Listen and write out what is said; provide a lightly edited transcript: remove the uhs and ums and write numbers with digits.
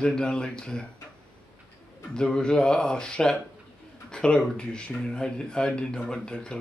Didn't like there was a set crowd, you see, and I didn't want the crowd.